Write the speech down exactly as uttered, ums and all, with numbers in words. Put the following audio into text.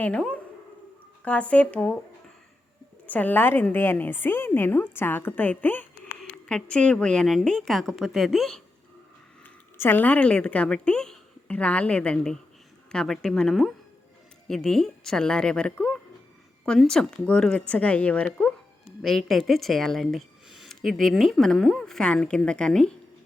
నేను కాసేపు చల్లారింది అనేసి నేను చాకుతో అయితే కట్ చేయబోయానండి. కాకపోతే అది చల్లారలేదు కాబట్టి రాలేదండి. కాబట్టి మనము ఇది చల్లారే వరకు, కొంచెం గోరువెచ్చగా అయ్యే వరకు వెయిట్ అయితే చేయాలండి. దీన్ని మనము ఫ్యాన్ కింద కానీ.